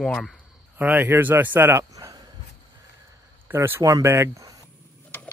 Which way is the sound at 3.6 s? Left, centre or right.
Right.